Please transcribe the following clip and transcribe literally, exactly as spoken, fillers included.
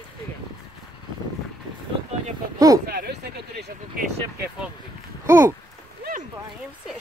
Igen. Ott van a nyakadban a szár összekötő, és akkor kész, sem kell fogni. Hú! Nem baj, én.